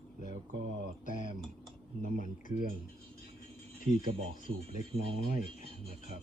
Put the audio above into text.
แล้วก็แต้มน้ำมันเครื่อง ที่กระบอกสูบเล็กน้อยนะครับ